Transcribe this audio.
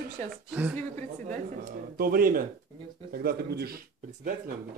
Сейчас. Счастливый председатель. То время, когда ты будешь председателем.